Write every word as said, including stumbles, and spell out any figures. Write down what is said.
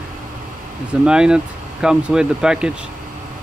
It's a magnet, comes with the package.